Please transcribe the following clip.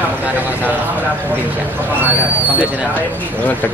Magkano ka sa probinsya? Pangasinan. Ayun, taga